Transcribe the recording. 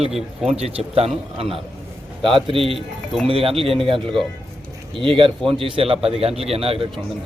Phone చేసి చెప్తాను అన్నారు. రాత్రి 9 గంటలకి 8 గంటలకు ఈఈ గారు ఫోన్ చేసి ఇలా 10 గంటలకి ఇనాగ్రేషన్ ఉందని.